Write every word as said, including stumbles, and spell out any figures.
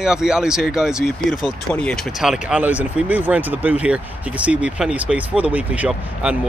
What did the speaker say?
Off the alloys here, guys, we have beautiful twenty inch metallic alloys, and if we move around to the boot here, you can see we have plenty of space for the weekly shop and more.